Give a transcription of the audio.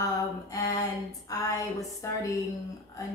And I was starting a